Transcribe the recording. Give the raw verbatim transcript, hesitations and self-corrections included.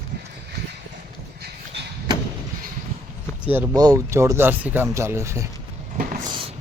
અત્યારે બહુ જોરદારથી કામ ચાલે છે.